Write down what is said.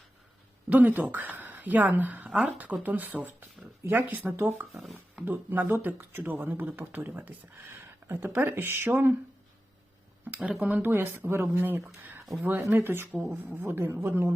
До ниток. Yarn Art Cotton Soft. Якість ниток на дотик чудова, не буду повторюватися. Тепер, що рекомендує виробник в ниточку в одну.